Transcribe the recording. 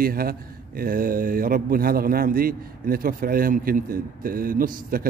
يربون هالأغنام ذي، إن توفر عليهم يمكن نص.